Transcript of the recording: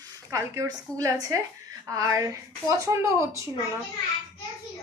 কালকে ওর স্কুল আছে, আর পছন্দ হচ্ছিল না।